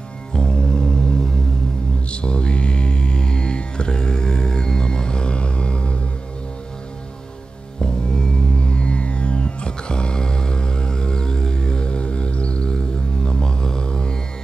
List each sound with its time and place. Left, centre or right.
0.3 s music: left
2.0 s music: left
7.8 s music: left
8.5 s music: left
12.6 s music: left